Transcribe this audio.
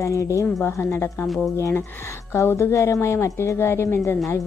യുടെയും വിവാഹം നടക്കാൻ പോവുകയാണ്. കൗതുകകരമായ മറ്റൊരു കാര്യം എന്തെന്നാൽ.